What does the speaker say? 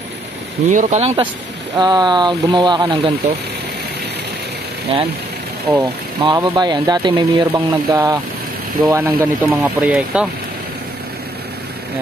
Mayor ka lang tas gumawa ka ng ganito. Yan. Oh, mga kababayan, dati may mayor bang naggawa ng ganito mga proyekto?